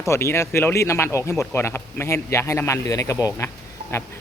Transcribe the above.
ถอดอย่างนี้นะก็คือเรารีดน้ำมันออกให้หมดก่อนนะครับ ไม่ให้อย่าให้น้ำมันเหลือในกระบอกนะครับ